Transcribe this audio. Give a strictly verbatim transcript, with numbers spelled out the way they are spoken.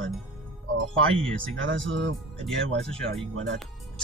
呃，华语也行啊，但是 at the end 我还是选了英文啊。